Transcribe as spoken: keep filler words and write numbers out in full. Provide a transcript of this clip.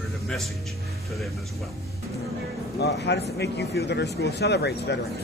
A message to them as well. Uh, how does it make you feel that our school celebrates veterans?